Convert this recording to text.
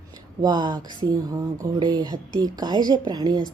वाघ, सिंह, घोडे, हत्ती काय जे प्राणी असतात.